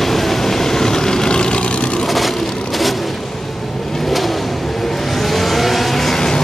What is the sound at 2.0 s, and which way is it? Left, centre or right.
Vehicle, centre.